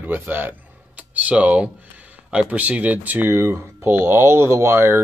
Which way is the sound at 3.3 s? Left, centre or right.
Right.